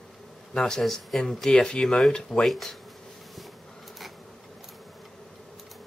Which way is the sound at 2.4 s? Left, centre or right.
Centre.